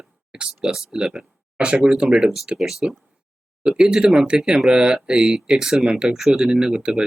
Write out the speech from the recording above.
X plus 11। আশা করি তোমরা এটা বুঝতে পারছো। তো এই দুটো মান থেকে আমরা এই এক্স এর মানটা সহজে নির্ণয় করতে পারি।